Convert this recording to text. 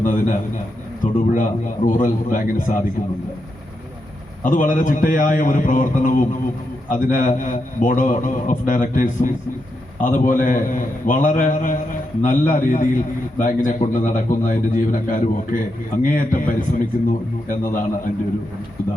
ന്നതിന് തൊടുപുഴ റൂറൽ ബാങ്കിന് സാധിക്കുന്നുണ്ട്. അത് വളരെ ചിട്ടയായ ഒരു പ്രവർത്തനവും അതിന് ബോർഡ് ഓഫ് ഡയറക്ടേഴ്സും അതുപോലെ വളരെ നല്ല രീതിയിൽ ബാങ്കിനെ കൊണ്ട് നടക്കുന്ന അതിന്റെ ജീവനക്കാരും ഒക്കെ അങ്ങേയറ്റം പരിശ്രമിക്കുന്നു എന്നതാണ് അതിന്റെ ഒരു ഉദാഹരണം.